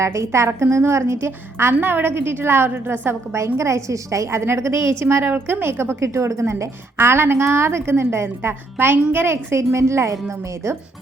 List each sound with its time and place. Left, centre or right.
0.0 s a woman's voice: right
3.3 s a woman's voice: right